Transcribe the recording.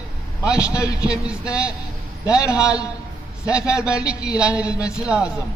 Başta ülkemizde derhal seferberlik ilan edilmesi lazım.